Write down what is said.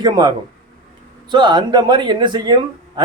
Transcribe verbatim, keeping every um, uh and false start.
அதிகமாகும். ஸோ அந்த மாதிரி என்ன செய்யும்?